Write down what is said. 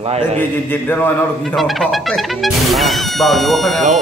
ได้เบียร์เย็นๆ ได้หน่อยเนาะลูกพี่น้องเนาะ มา เบาอยู่นะ แล้ว